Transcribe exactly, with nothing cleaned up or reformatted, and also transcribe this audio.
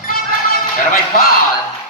Pero may foul.